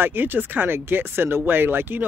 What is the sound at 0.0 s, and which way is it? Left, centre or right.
Speech, right.